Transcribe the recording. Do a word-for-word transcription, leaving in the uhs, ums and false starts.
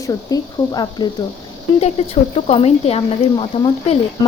সত্যিই খুব আপ্লুত। কিন্তু একটা ছোট্ট কমেন্টে আপনাদের মতামত পেলে।